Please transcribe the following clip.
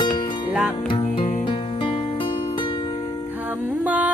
Lặng nhìn thầm.